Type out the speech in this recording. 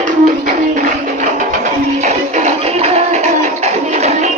(no speech)